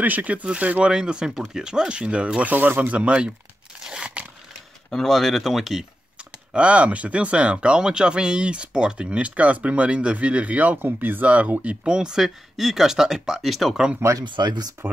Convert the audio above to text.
Três chaquetas até agora ainda sem português. Mas ainda, só agora vamos a meio. Vamos lá ver então aqui. Ah, mas atenção, calma que já vem aí Sporting. Neste caso, primeiro ainda Villarreal com Pizarro e Ponce. E cá está. Epá, este é o cromo que mais me sai do Sporting.